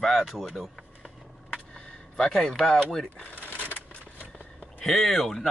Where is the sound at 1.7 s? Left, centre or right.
Centre.